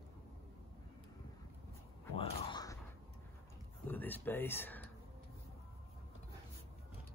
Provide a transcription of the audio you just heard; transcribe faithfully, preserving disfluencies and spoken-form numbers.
Wow. Look at this base.